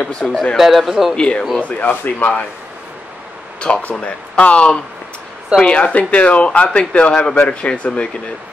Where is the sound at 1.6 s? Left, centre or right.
Left.